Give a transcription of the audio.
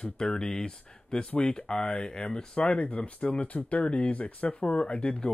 230s. This week, I am excited that I'm still in the 230s, except for I did go